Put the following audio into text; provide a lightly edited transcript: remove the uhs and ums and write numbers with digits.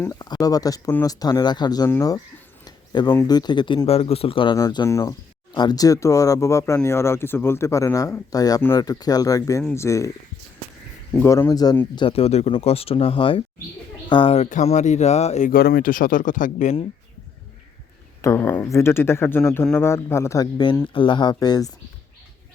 আলো বাতাসপূর্ণ স্থানে রাখার জন্য এবং 2 থেকে 3 বার গোসল করানোর জন্য। আর যেহেতু ওরা বোবা প্রাণী, ওরাও কিছু বলতে পারে না, তাই আপনারা একটু খেয়াল রাখবেন যে গরমে যাতে ওদের কোনো কষ্ট না হয়। আর খামারিরা এই গরমে একটু সতর্ক থাকবেন। তো ভিডিওটি দেখার জন্য ধন্যবাদ, ভালো থাকবেন, আল্লাহ হাফেজ।